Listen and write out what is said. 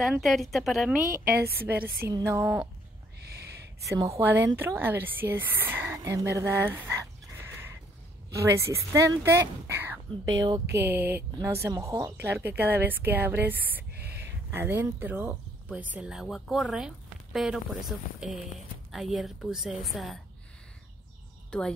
Importante ahorita para mí es ver si no se mojó adentro, a ver si es en verdad resistente. Veo que no se mojó. Claro que cada vez que abres adentro, pues el agua corre, pero por eso ayer puse esa toalla.